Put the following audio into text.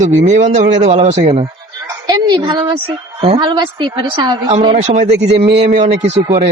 মেয়ে বান্ধব এত ভালোবাসে কেন? এমনি ভালোবাসে, হ্যাঁ? ভালোবাসতেই পারে, স্বাভাবিক। আমরা অনেক সময় দেখি যে মেয়ে মেয়ে অনেক কিছু করে।